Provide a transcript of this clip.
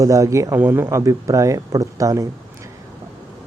ಅವನು ಅಭಿಪ್ರಾಯಪಡುತ್ತಾನೆ.